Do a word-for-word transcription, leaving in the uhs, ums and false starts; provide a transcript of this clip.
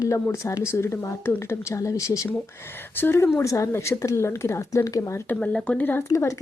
మూడు సార్లు సూర్యుడు మారుతూ ఉండటం చాలా విశేషము. సూర్యుడు మూడు సార్లు నక్షత్రాల్లోనికి రాశిలోనికి మారటం వల్ల కొన్ని రాశుల వారికి.